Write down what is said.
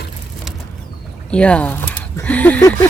Ya.